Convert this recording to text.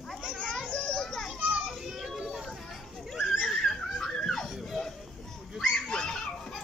Nerede olacak?